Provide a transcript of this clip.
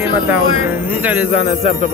A thousand. That is unacceptable.